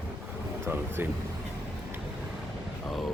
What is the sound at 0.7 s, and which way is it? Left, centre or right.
Speech, right.